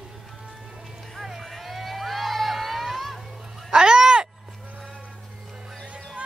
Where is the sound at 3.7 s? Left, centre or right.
Centre.